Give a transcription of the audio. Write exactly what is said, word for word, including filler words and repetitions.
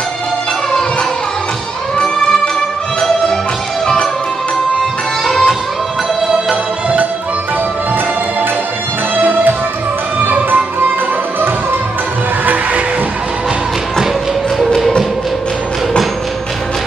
(no speech)